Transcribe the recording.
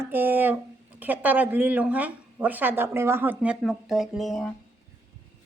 કે ખેતર જ લીલું હે, વરસાદ આપણે વાહો જ નથી મૂકતો એટલે.